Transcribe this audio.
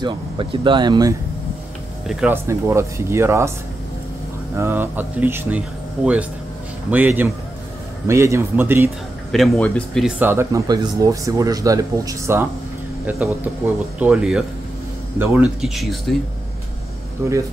Все, покидаем мы прекрасный город Фигерас. Отличный поезд. Мы едем в Мадрид прямой, без пересадок. Нам повезло, всего лишь ждали полчаса. Это вот такой вот туалет. Довольно-таки чистый туалет.